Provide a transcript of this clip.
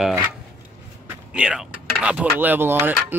You know, I put a level on it.